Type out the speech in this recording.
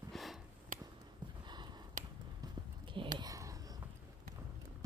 Okay.